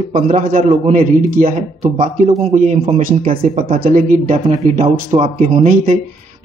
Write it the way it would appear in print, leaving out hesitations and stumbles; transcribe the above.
15,000 लोगों ने रीड किया है, तो बाकी लोगों को ये इन्फॉर्मेशन कैसे पता चलेगी? डेफिनेटली डाउट्स तो आपके होने ही थे।